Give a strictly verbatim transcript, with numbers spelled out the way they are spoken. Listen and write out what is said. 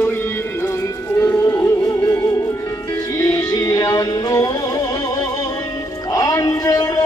있는 꽃 지지 않는 간절한.